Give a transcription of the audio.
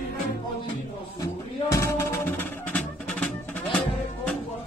Répondit en souriant.